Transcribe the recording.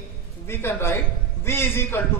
We can write V is equal to